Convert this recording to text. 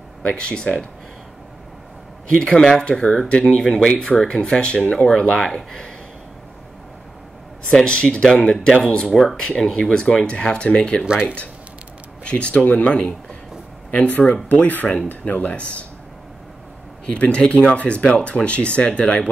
Like she said. He'd come after her, didn't even wait for a confession or a lie. Said she'd done the devil's work and he was going to have to make it right. She'd stolen money, and for a boyfriend, no less. He'd been taking off his belt when she said that I